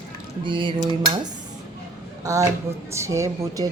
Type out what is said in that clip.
দিয়ে রুই মাছ আর হচ্ছে বুটের।